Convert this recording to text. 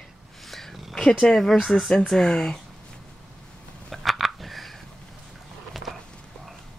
Kitteh versus Sensei.